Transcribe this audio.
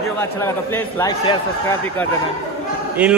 Video अच्छा लगा तो please like share subscribe भी कर देना। इन।